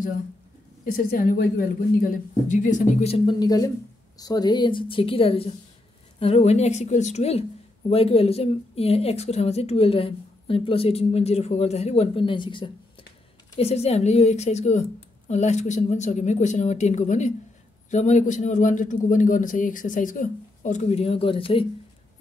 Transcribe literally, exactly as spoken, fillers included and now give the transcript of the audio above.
यसरी चाहिँ हामीले वाइको भ्यालु पनि निकाल्यौँ, रिग्रेसन इक्वेसन पनि निकाल्यौँ। सरी है, यहाँ चाहिँ छेकिरहेको रहेछ हाम्रो। When x equals twelve, Vaiko value चाहिँ यहाँ एक्सको ठाउँमा चाहिँ टुवेल्भ राख्यौँ अनि plus eighteen point zero four गर्दाखेरि one point nine six छ। यसरी चाहिँ हामीले यो एक्सर्साइजको लास्ट क्वेसन पनि सक्यौँ है, क्वेसन नम्बर टेनको पनि। र मैले question number one र टूको पनि गर्नु छ यो एक्सर्साइजको, अर्को भिडियोमा गर्नेछु है।